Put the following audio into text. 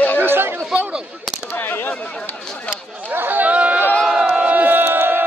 Who's taking the photo?